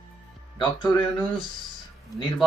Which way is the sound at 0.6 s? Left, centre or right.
Centre.